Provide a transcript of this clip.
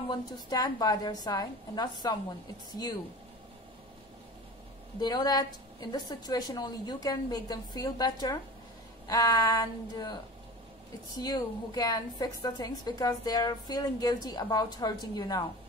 To stand by their side, and not someone, it's you. They know that in this situation only you can make them feel better, and it's you who can fix the things, because they are feeling guilty about hurting you now.